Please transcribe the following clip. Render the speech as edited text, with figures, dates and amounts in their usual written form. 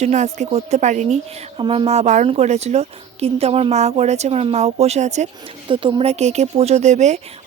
জন্য আজকে করতে পারিনি, আমার মা বারণ করেছিল, কিন্তু আমার মা করেছে, আমার মা উপোস আছে। তো তোমরা কে কে পুজো দেবে?